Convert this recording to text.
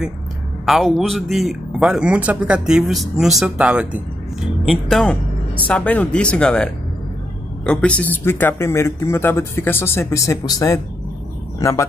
Ao uso de muitos aplicativos no seu tablet. Então, sabendo disso, galera, eu preciso explicar primeiro que meu tablet fica só sempre 100% na bateria.